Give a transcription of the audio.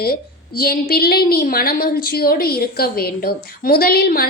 என் பிள்ளை, நீ மனமகிழ்ச்சியோடு இருக்க வேண்டும். முதலில்.